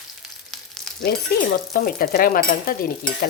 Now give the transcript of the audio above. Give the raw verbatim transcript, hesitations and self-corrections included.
వేసి మొత్తం ఇట్లా తిరగమాత అంతా దీనికి.